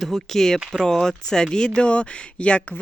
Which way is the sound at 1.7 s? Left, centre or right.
Left.